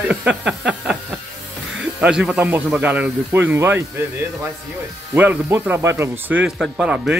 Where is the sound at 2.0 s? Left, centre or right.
Centre.